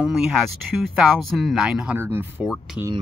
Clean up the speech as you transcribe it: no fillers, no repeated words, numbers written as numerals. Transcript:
Only has 2,914